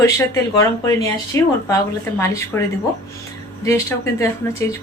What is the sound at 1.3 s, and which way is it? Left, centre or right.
Speech, centre.